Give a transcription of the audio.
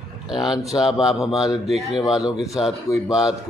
अयान साहब, आप हमारे देखने वालों के साथ कोई बात।